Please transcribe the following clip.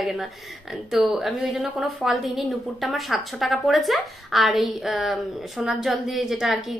লাগে না। তো আমি ওই জন্য কোনো ফল দিইনি। নুপুরটা আমার 700 টাকা পড়েছে, আর এই সোনার জল দিয়ে যেটা আর কি।